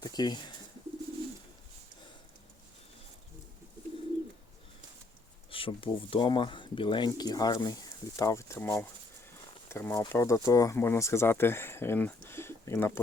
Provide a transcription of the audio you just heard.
Такий, щоб був вдома, біленький, гарний, літав і тримав. Тримав. Правда, то, можна сказати, він і на